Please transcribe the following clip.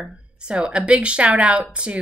So a big shout out to